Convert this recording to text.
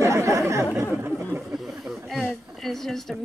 It's just